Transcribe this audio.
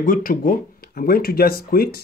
Good to go. I'm going to just quit.